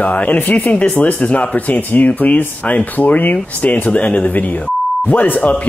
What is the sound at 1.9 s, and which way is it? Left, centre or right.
Speech, left.